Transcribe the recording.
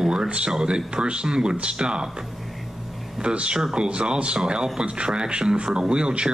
So the person would stop. The circles also help with traction for wheelchair.